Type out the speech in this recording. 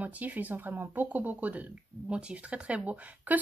Motifs, ils ont vraiment beaucoup beaucoup de motifs très très beaux, que